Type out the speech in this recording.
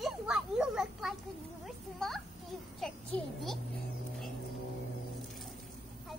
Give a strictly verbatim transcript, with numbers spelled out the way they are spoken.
This is what you looked like when you were small, future kitty.